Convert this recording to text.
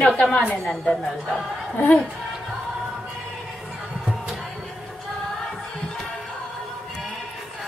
No, come on in and then I'll talk.